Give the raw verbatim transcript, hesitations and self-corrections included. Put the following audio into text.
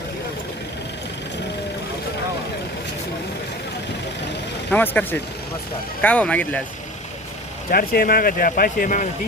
नमस्कार शेठ. नमस्कार. काय भाव मागितले आज? चारशे मागा द्या, पाचशे मागा.